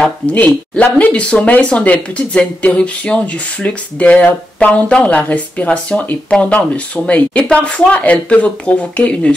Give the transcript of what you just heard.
L'apnée. L'apnée du sommeil sont des petites interruptions du flux d'air pendant la respiration et pendant le sommeil. Et parfois, elles peuvent provoquer une